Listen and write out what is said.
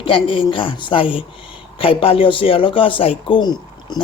แกงเองค่ะ ใส่ไข่ปลาเรียวเซียวแล้วก็ใส่กุ้ง